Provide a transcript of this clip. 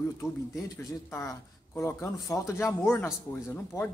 O YouTube entende que a gente está colocando falta de amor nas coisas. Não pode.